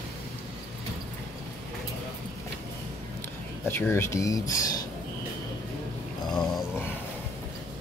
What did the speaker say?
That's yours, deeds.